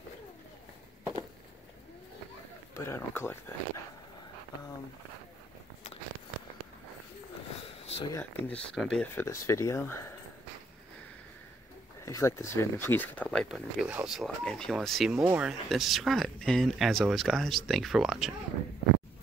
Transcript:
But I don't collect that. So yeah, I think this is going to be it for this video. If you like this video, then please hit that like button, it really helps a lot. And if you want to see more, then subscribe. And as always, guys, thank you for watching.